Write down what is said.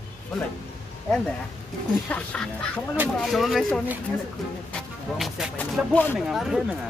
Boleh. Em ya. Chong me Sonic. Buang siapa ini? Da buang me nga, buang me nga.